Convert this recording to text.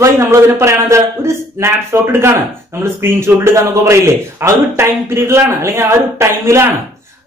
Why നമ്മൾ അതിനെ പറയണത് ഒരു സ്നാപ്ഷോട്ട് എടുക്കാണ്. നമ്മൾ സ്ക്രീൻഷോട്ട് എടുക്കാന്നൊക്കെ പറയില്ലേ, ആ ഒരു ടൈം പീരീഡിലാണ് അല്ലെങ്കിൽ ആ ഒരു ടൈമിലാണ്.